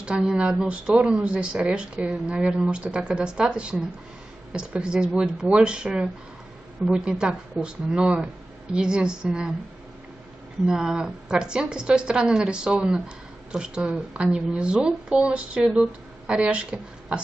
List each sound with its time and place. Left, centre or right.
0.0 s a woman's voice: centre
10.7 s a woman's voice: centre